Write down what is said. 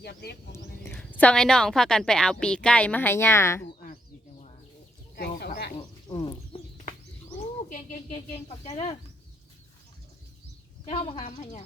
สองไอ้น้องพากันไปเอาปีไก่มาให้ย่า เก่งเก่งเก่งเก่งขอบใจเด้อ เจ้ามาหามาเนี่ย